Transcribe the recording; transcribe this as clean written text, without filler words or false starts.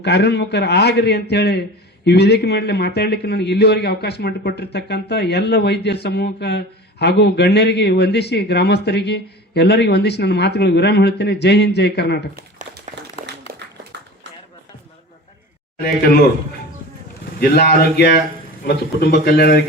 ಕಾರ್ಯೋನ್ಮುಖರ ಆಗ್ರಿ ಅಂತ ಹೇಳಿ ಈ ವೇದಿಕೆ ಮೇಲೆ ಮಾತಾಡ್ಲಿಕ್ಕೆ ನನಗೆ ಇಲ್ಲಿವರೆಗೆ ಅವಕಾಶ ಮಾಡಿಕೊಟ್ಟಿರ್ತಕ್ಕಂಥ ಎಲ್ಲ ವೈದ್ಯ ಸಮೂಹಕ್ಕೆ ಹಾಗೂ ಗಣ್ಯರಿಗೆ ವಂದಿಸಿ, ಗ್ರಾಮಸ್ಥರಿಗೆ ಎಲ್ಲರಿಗೂ ವಂದಿಸಿ ನನ್ನ ಮಾತುಗಳಿಗೆ ವಿರಾಮ ಹೇಳ್ತೇನೆ. ಜೈ ಹಿಂದ್, ಜೈ ಕರ್ನಾಟಕ. ಕನ್ನೂರು ಜಿಲ್ಲಾ ಆರೋಗ್ಯ ಮತ್ತು ಕುಟುಂಬ ಕಲ್ಯಾಣ.